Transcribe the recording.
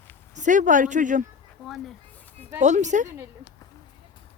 Sev bari çocuğum. O ne? Oğlum sev. Dönelim.